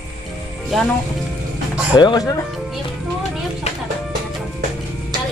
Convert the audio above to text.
Yano. Ayo geus dah. Diem tuh, diem sok sana.